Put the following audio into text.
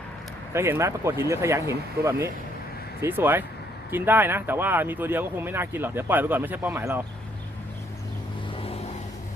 เคยเห็นไหมปรากฏหินหรือขยงหินตัวแบบนี้ สีสวยกินได้นะ แต่ว่ามีตัวเดียวก็คงไม่น่ากินหรอกเดี๋ยวปล่อยไปก่อนไม่ใช่เป้าหมายเรา